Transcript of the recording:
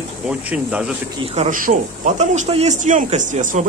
Очень даже таки хорошо, потому что есть емкости.